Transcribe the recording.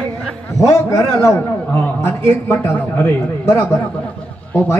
100 घर हलाओ। हाँ। अने एक मत हलाओ। अरे। बराबर। ओ भाई।